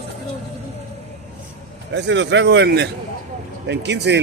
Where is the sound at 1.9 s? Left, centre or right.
Right.